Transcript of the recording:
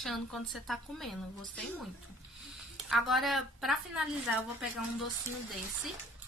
Quando você tá comendo, gostei muito. Agora, pra finalizar, eu vou pegar um docinho desse.